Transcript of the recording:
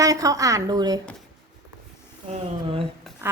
ให้เขาอ่านดูเลย เออ